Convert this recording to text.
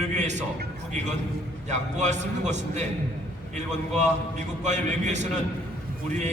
외교에서 국익은 양보할 수 있는 것인데 일본과 미국과의 외교에서는 우리의